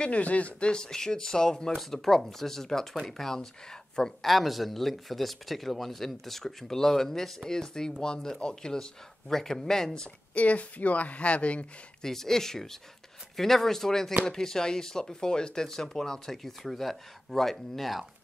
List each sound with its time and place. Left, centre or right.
0.0 s speech: left
0.7 s speech: centre
1.8 s speech: centre
10.3 s speech: left
12.0 s speech: centre